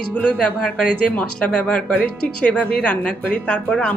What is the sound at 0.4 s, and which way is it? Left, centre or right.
Speech, centre.